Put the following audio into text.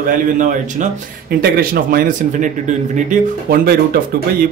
Value என்ன ஆயிடுச்சுன்னா integration of minus infinity to infinity 1 by root of 2 pi e.